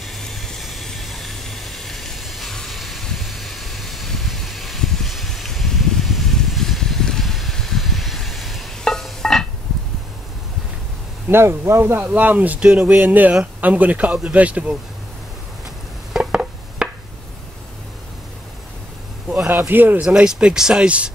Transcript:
Now, while that lamb's doing away in there, I'm going to cut up the vegetables. What I have here is a nice big size